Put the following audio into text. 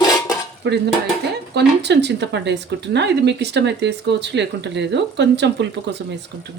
ఇప్పుడు ఇందులో అయితే కొంచెం చింతపండు వేసుకుంటున్నా. ఇది మీకు ఇష్టమైతే వేసుకోవచ్చు, లేకుంటే లేదు. కొంచెం పులుపు కోసం వేసుకుంటున్నా.